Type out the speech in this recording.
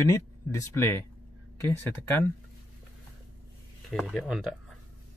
Unit display. Okey, saya tekan. Okey, dia on tak?